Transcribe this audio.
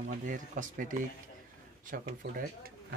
আমাদের কসমেটিক সকল প্রোডাক্ট।